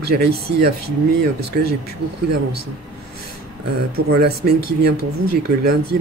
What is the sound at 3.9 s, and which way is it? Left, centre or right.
Speech, right.